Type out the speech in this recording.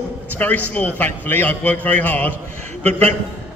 It's very small, thankfully. I've worked very hard. But.